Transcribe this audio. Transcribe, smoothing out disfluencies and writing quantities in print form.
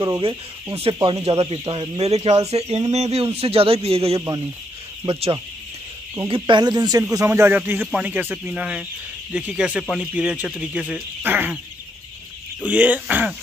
करोगे उनसे पानी ज़्यादा पीता है। मेरे ख्याल से इनमें भी उनसे ज़्यादा ही पिएगा ये पानी बच्चा, क्योंकि पहले दिन से इनको समझ आ जाती है कि पानी कैसे पीना है। देखिए कैसे पानी पी रहे हैं अच्छे तरीके से। तो ये।